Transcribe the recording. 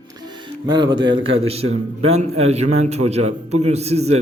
Merhaba değerli kardeşlerim. Ben Ercüment Hoca. Bugün sizlere